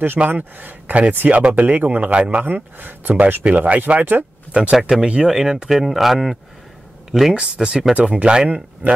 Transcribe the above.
Machen, kann jetzt hier aber Belegungen reinmachen, zum Beispiel Reichweite. Dann zeigt er mir hier innen drin an links, das sieht man jetzt auf dem kleinen